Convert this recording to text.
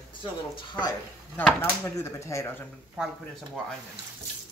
Still a little tired. No, now I'm going to do the potatoes. I'm going to probably put in some more onions.